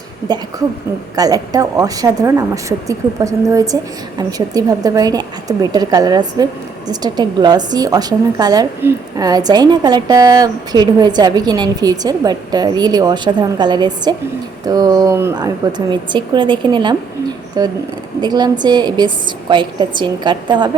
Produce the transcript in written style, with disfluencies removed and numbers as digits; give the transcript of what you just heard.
দেখো কালারটা অসাধারণ, আমার সত্যি খুব পছন্দ হয়েছে। আমি সত্যি ভাবতে পারিনি এত বেটার কালার আসবে। জাস্ট একটা গ্লসি অসাধারণ কালার। জানি না কালারটা ফেড হয়ে যাবে কি না in future, but really অসাধারণ কালার এসছে। তো আমি প্রথমে চেক করে দেখে নিলাম, তো দেখলাম যে বেশ কয়েকটা চেন কাটতে হবে।